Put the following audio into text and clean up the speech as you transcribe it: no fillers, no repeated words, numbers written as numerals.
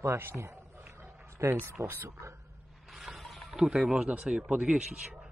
Właśnie w ten sposób. Tutaj można sobie podwiesić.